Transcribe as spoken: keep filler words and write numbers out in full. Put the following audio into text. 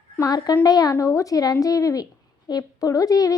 మార్కండేయా, నువ్వు చిరంజీవివి. ఎప్పుడూ జీవిస్తావు.